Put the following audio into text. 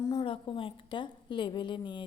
অন্যরকম একটা লেভেলে নিয়ে।